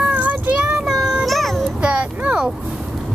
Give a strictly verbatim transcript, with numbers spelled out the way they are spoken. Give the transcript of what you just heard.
Adriana, don't eat that. No.